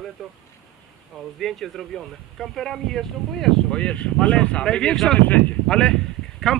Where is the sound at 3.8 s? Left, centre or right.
Centre.